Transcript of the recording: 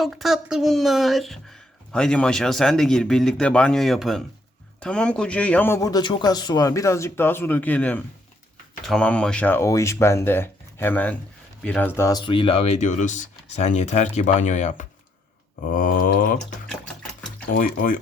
Çok tatlı bunlar. Haydi Maşa, sen de gir, birlikte banyo yapın. Tamam kocayı ama burada çok az su var. Birazcık daha su dökelim. Tamam Maşa, o iş bende. Hemen biraz daha su ilave ediyoruz. Sen yeter ki banyo yap. Hop. Oy oy.